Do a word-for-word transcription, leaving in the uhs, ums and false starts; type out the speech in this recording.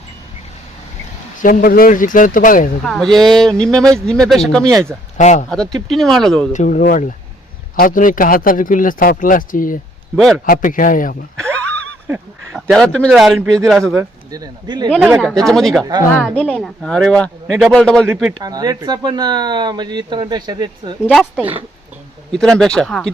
शंभर दोनशे करत बघायचं. म्हणजे निम्म्या निम्म्यापेक्षा कमी यायचा. हा. आता तिपटीने वाढला जवळजवळ. तेवढं वाढला. अजून एक हजार किलो स्थापला असती. बर. अपेक्षा आहे आम्हाला. त्याला तुम्ही जर R N P S दिला असं तर? दिलं दिलंय ना. त्याच्यामध्ये का? हा, दिलंय ना. अरे वा, नाही, double double repeat. रेटचा पण अं, म्हणजे इतरांपेक्षा रेटचं जास्त आहे. इतरांपेक्षा. हा. किती?